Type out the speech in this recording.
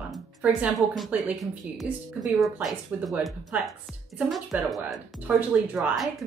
For example, completely confused could be replaced with the word perplexed. It's a much better word. Totally dry could